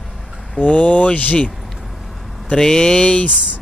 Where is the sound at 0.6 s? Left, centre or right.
Left.